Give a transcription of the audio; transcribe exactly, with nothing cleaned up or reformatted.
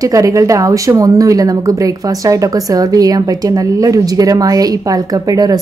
കറികളുടെ ആവശ്യമൊന്നുമില്ല. നമുക്ക് ബ്രേക്ക്ഫാസ്റ്റായിട്ടൊക്കെ സെർവ് ചെയ്യാൻ പറ്റിയ നല്ല രുചികരമായ ഈ പാൽക്കപ്പയുടെ.